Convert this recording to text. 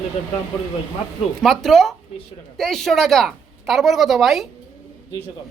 এটার দাম পড়বে ভাই মাত্র মাত্র 2300 টাকা। 2300 টাকা। তারপর কত ভাই? 200 কম।